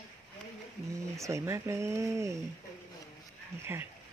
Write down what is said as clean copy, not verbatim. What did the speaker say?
นี่สวยมากเลย นี่ค่ะ